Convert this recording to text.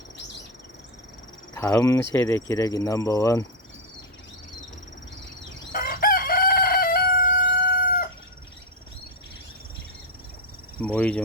다음 세대 기러기 넘버원. 모이지.